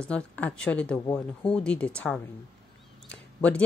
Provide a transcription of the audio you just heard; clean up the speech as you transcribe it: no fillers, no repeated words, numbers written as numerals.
Not actually the one who did the tarring. But the